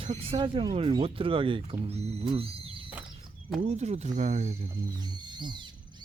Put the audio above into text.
척사정을 못 들어가게끔 물 어디로 들어가야 되는지.